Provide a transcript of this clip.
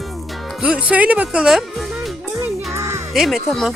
Dur, söyle bakalım. Deme tamam.